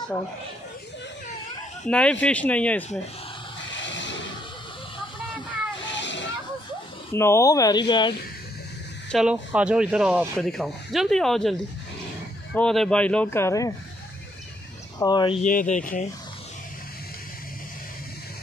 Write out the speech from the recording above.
नहीं, फिश नहीं है इसमें। No, very bad. चलो आ जाओ इधर आओ, आपको दिखाऊं, जल्दी आओ जल्दी। वो दे भाई लोग कर रहे हैं। और ये देखें।